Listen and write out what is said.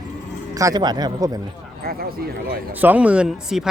ค่าจักบาทนะครับผมแบบนี้ ค่า24,500ครับ 24,000